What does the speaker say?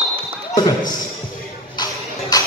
Seconds.